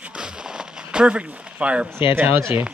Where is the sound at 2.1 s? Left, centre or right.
Right.